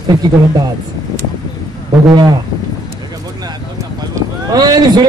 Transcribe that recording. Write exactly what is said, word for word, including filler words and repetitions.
फिरकी गोलंदाज, बघूया. आणि.